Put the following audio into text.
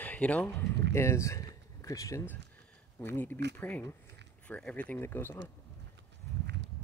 You know, as Christians, we need to be praying for everything that goes on.